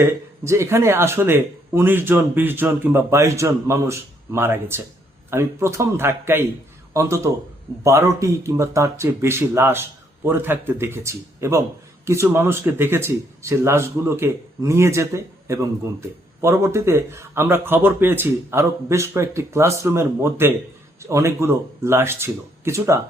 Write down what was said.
যে এখানে আসলে 19 জন, 20 জন কিংবা 22 জন মানুষ মারা গেছে। আমি প্রথম ধাক্কাই অন্তত 12টি কিংবা তার চেয়ে বেশি লাশ পড়ে থাকতে দেখেছি এবং কিছু মানুষকে দেখেছি সে লাশগুলোকে নিয়ে যেতে এবং গুনতে। পরবর্তীতে আমরা খবর পেয়েছি আরো বেশ কয়েকটি ক্লাসরুমের মধ্যে অনেকগুলো লাশ ছিল। কিছুটা।